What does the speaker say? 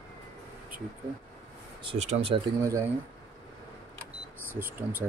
ठीक है, system setting में जाएंगे। System setting.